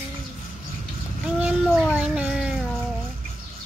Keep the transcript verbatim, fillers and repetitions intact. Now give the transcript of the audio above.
Anh em mua nào.